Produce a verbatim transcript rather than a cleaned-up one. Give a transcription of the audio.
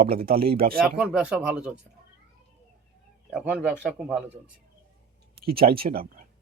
আপনাদের তাহলে এই ব্যবসা? এখন ব্যবসা ভালো চলছে না, এখন ব্যবসা খুব ভালো চলছে। কি চাইছেন আপনারা?